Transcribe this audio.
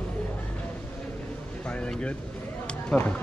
Find anything good? Nothing.